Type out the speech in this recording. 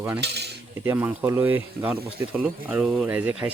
কাৰণে। এতিয়া মাংস লৈ গাঁৱত উপস্থিত হ'লোঁ আৰু ৰাইজে খাইছে।